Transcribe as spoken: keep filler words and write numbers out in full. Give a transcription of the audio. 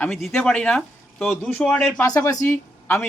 আমি দিতে পারি না। তো দুশো ওয়াটের পাশাপাশি আমি।